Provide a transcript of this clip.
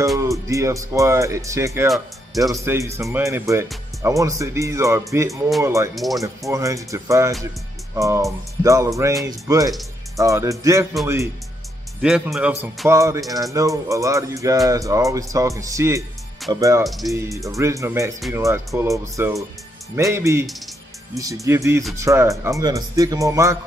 Code DFSquad at checkout. That'll save you some money, but I want to say these are a bit more, like more than $400 to $500 dollar range, but they're definitely of some quality. And I know a lot of you guys are always talking shit about the original Maxpeedingrods coilover, so maybe you should give these a try. I'm gonna stick them on my